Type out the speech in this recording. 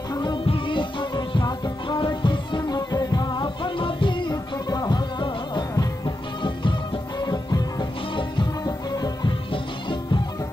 نبیت اشار، کار قسمت گا پہ نبیت قہر۔